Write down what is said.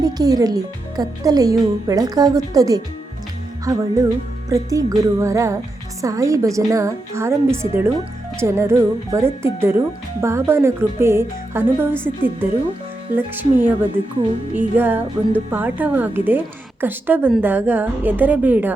ನಂಬಿಕೆ ಇರಲಿ, ಕತ್ತಲೆಯು ಬೆಳಕಾಗುತ್ತದೆ. ಅವಳು ಪ್ರತಿ ಗುರುವಾರ ಸಾಯಿ ಭಜನ ಆರಂಭಿಸಿದಳು. ಜನರು ಬರುತ್ತಿದ್ದರು, ಬಾಬಾನ ಕೃಪೆ ಅನುಭವಿಸುತ್ತಿದ್ದರು. ಲಕ್ಷ್ಮಿಯ ಬದುಕು ಈಗ ಒಂದು ಪಾಠವಾಗಿದೆ: ಕಷ್ಟ ಬಂದಾಗ ಹೆದರಬೇಡ.